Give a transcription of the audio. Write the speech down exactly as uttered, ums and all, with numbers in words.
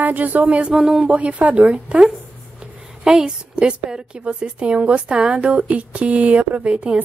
Ou mesmo num borrifador, tá? É isso. Eu espero que vocês tenham gostado e que aproveitem.